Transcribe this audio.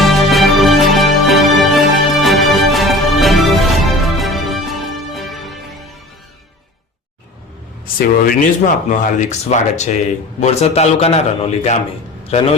શિવવી ન્યૂઝમાં આપનું હાર્દિક સ્વાગત છે. બોરસદ તાલુકાના રનોલી ગામે રનોલી.